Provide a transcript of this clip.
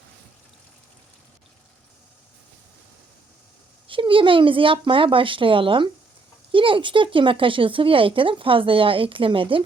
Şimdi yemeğimizi yapmaya başlayalım. Yine 3-4 yemek kaşığı sıvı yağ ekledim. Fazla yağ eklemedim.